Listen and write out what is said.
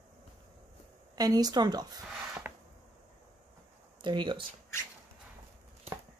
And he stormed off. There he goes.